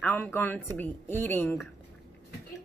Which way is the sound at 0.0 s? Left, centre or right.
Centre.